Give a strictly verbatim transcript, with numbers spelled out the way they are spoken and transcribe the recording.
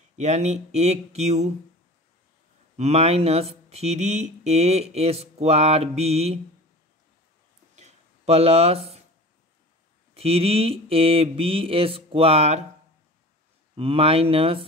यानी a cube minus three a square b plus three a b square minus।